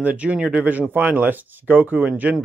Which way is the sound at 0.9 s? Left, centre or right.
Right.